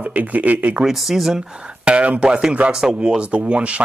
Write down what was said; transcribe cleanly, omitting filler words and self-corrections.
a great season. But I think Draxler was the one shining.